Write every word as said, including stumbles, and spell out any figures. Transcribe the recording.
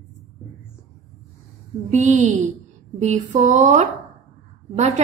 B. B for butter.